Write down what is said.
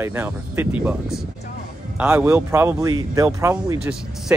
Right now for 50 bucks. They'll probably just say.